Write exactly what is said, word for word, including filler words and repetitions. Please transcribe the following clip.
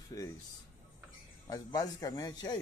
Fez. Mas basicamente é